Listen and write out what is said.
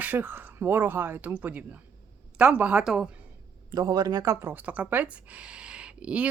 Наших ворога і тому подібне. Там багато договорняка, просто капець. І